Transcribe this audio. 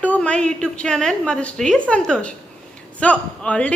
To my YouTube channel Madhushree Santosh. So already.